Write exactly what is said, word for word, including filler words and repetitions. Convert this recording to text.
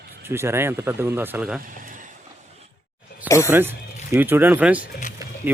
చూసారా ఎంత పెద్దగా ఉందో అసలుగా. సో ఫ్రెండ్స్, ఇవి చూడండి ఫ్రెండ్స్.